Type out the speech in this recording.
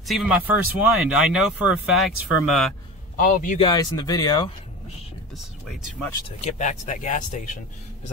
It's even my first one. I know for a fact from all of you guys in the video. Shoot, this is way too much to get back to that gas station.